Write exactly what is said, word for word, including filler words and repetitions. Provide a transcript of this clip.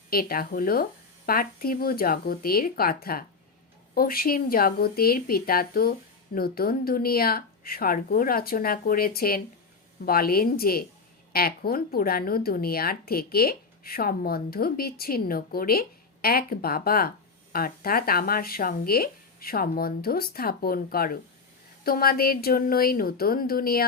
এটা হলো পার্থিব জগতের কথা। অসীম জগতের পিতা তো নতুন দুনিয়া স্বর্গ রচনা করেছেন। বলেন যে এখন পুরানো দুনিয়ার থেকে সম্বন্ধ বিচ্ছিন্ন করে এক বাবা অর্থাৎ আমার সঙ্গে সম্বন্ধ স্থাপন করো। তোমাদের জন্যই নতুন দুনিয়া।